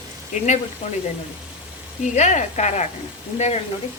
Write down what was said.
ಎಣ್ಣೆ ಬಿಟ್ಕೊಂಡಿದೆ ನೋಡಿ. ಈಗ ಖಾರ ಹಾಕೋಣ. ಉಂಡೆಗಳು ನೋಡಿ.